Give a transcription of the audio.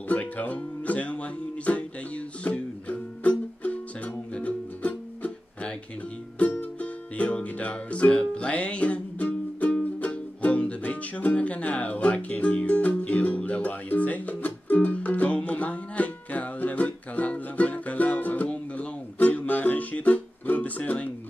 The corners and windings that I used to know so long ago. I can hear the old guitars are playing on the beach on a canal. I can hear the old Hawaiian sing. Como mai I won't be long till my ship will be sailing.